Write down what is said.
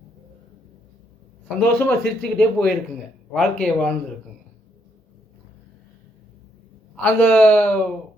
சந்தோஷமாக சிரிச்சுக்கிட்டே போயிருக்குங்க, வாழ்க்கையை வாழ்ந்துருக்குங்க. அந்த.